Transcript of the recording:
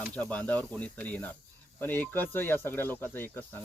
आमच्या बांधावर कोणीतरी येणार. पण एकच या सगळ्या लोकांचं एकच सांग.